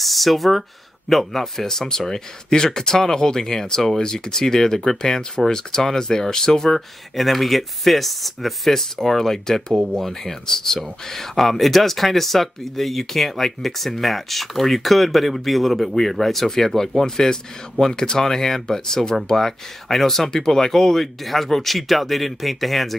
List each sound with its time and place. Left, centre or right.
0.0 s speech: centre